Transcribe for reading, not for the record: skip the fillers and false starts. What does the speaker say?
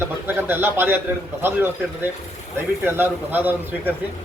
ಬರ್ತಕ್ಕಂಥ ಎಲ್ಲ ಪಾದಯಾತ್ರೆಗಳಿಗೂ ಪ್ರಸಾದ ವ್ಯವಸ್ಥೆ ಇರ್ತದೆ. ದಯವಿಟ್ಟು ಎಲ್ಲರೂ ಪ್ರಸಾದವನ್ನು ಸ್ವೀಕರಿಸಿ.